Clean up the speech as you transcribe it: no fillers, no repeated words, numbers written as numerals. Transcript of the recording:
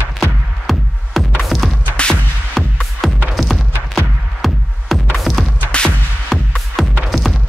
(no speech)